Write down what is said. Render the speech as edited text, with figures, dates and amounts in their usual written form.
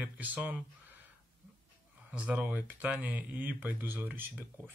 Крепкий сон, здоровое питание и пойду заварю себе кофе.